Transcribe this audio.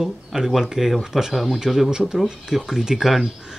Al igual que os pasa a muchos de vosotros, que os critican.